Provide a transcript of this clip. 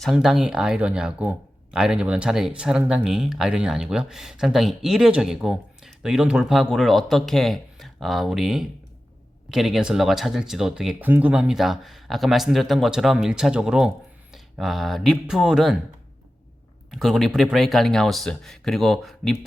상당히 아이러니하고, 아이러니보다는 차라리 상당히 아이러니는 아니고요. 상당히 이례적이고 또 이런 돌파구를 어떻게 우리 게리 겐슬러가 찾을지도 되게 궁금합니다. 아까 말씀드렸던 것처럼 1차적으로 리플은 그리고 리플의 브레이크 갈링하우스 그리고